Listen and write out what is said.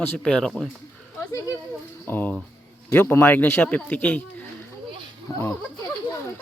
Kasi pera ko eh. O, sige po. Oh. Yun, pumayag na siya, 50K. Oh.